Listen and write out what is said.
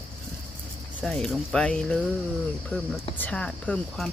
ใส่ลงไปเลย เพิ่มรสชาติเพิ่มความ